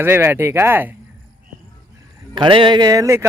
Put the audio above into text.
ऐसे बैठे का है, खड़े हो गए।